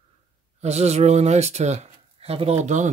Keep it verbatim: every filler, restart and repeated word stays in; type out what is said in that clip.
This is really nice to have it all done.